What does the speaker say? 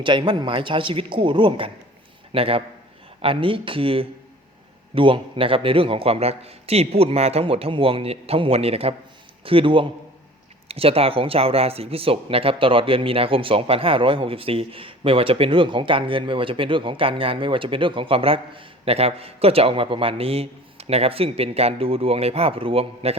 ใจมั่นหมายใช้ชีวิตคู่ร่วมกัน นะครับ อันนี้คือ ดวงนะครับในเรื่องของความรักที่พูดมาทั้งหมดทั้งมวลนี้นะครับ คือดวง ชะตาของชาวราศีพฤษภนะครับตลอดเดือนมีนาคม 2564 ไม่ว่าจะเป็นเรื่องของการเงิน ไม่ว่าจะเป็นเรื่องของการงาน ไม่ว่าจะเป็นเรื่องของความรักนะครับ ก็จะออกมาประมาณนี้นะครับ ซึ่งเป็นการดูดวงในภาพรวมนะครับ